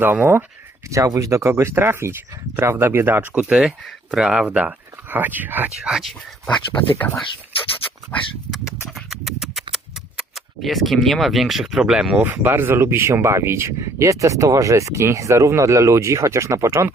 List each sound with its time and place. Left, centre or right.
0.0 s speech: right
0.9 s speech: right
3.6 s speech: centre
4.4 s speech: right
5.8 s speech: centre
6.7 s speech: left
8.1 s dog: left
8.5 s horse: centre
12.2 s speech: right